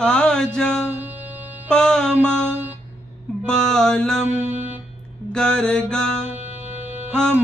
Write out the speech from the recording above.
आजा पामा बालम गरगा। हम।